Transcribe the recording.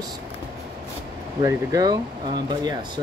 Ready to go. But yeah, so.